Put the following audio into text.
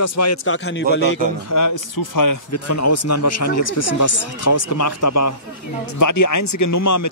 Das war jetzt gar keine Überlegung, ist Zufall, wird von außen dann wahrscheinlich jetzt ein bisschen was draus gemacht, aber war die einzige Nummer mit.